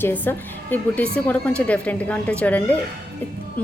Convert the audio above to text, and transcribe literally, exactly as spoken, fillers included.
చేసాం. ఈ బుటీస్ కూడా కొంచెం డిఫరెంట్గా ఉంటాయి చూడండి.